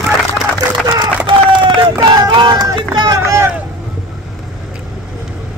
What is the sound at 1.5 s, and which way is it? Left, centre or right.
Run, right.